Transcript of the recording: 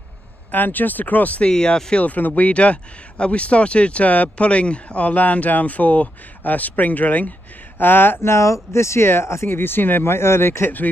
And just across the field from the weeder, we started pulling our land down for spring drilling. Now this year, I think if you've seen in my earlier clips,